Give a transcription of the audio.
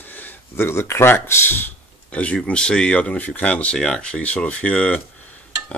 The cracks, as you can see, I don't know if you can see actually, sort of here.